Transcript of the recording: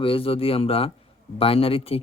যদি আমরা বাইনারি থেকে।